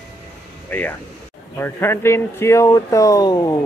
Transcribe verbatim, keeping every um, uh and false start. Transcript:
Ayan. We're currently in Kyoto.